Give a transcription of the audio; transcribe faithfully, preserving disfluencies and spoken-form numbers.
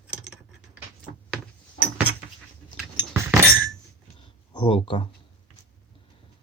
Голка.